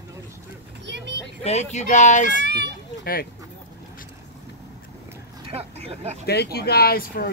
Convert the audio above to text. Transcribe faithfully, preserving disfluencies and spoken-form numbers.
Thank you guys. Hey. Thank you guys for.